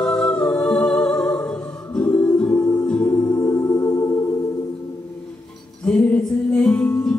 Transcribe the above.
There's a lady.